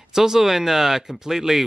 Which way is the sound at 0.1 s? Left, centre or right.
Centre.